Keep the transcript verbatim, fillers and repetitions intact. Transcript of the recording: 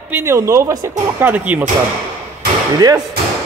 Pneu novo vai ser colocado aqui, moçada. Beleza?